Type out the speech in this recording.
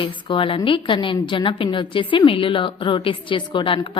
వేసుకోవాలండి. ఇక్కడ నేను జొన్న పిండి వచ్చేసి మిల్లులో రోటీస్ చేసుకోవడానికి.